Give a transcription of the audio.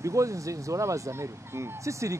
Because nze olaba Zanero sisirika.